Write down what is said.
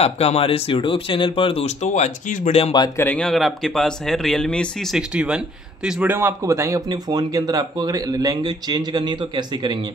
आपका हमारे इस YouTube channel पर। दोस्तों आज की इस वीडियो में बात करेंगे, अगर आपके पास है Realme C61 तो इस वीडियो में आपको बताएंगे अपने फ़ोन के अंदर आपको अगर लैंग्वेज चेंज करनी है तो कैसे करेंगे।